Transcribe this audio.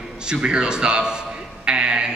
superhero stuff, and